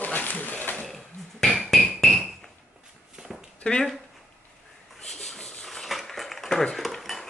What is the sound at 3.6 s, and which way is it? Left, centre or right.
Speech, centre.